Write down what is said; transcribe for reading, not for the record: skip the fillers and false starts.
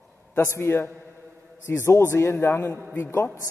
Dass wir sie so sehen lernen, wie Gott